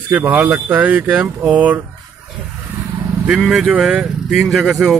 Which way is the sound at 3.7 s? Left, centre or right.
Centre.